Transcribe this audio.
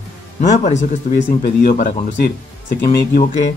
No me pareció que estuviese impedido para conducir. Sé que me equivoqué.